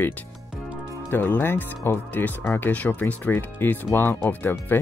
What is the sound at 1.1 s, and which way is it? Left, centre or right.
Speech, left.